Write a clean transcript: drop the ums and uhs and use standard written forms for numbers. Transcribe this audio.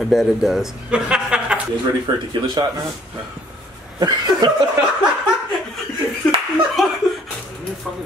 I bet it does. You guys ready for a tequila shot now? No. You fucking.